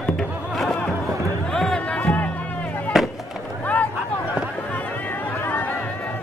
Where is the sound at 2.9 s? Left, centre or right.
Centre.